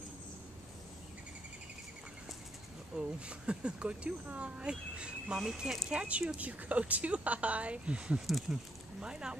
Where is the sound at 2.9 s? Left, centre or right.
Centre.